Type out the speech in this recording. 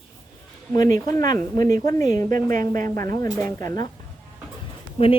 มื้อนี้คนนั้นมื้อนี้คนนี้แบ่งแบ่งแบ่งบ้านเฮาเอิ้นแบ่งกันเนาะ มื้อนี้